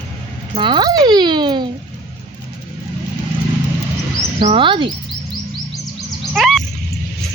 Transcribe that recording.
నాది నాది.